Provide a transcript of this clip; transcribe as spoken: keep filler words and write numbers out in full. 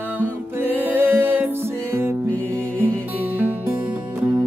Não perceber.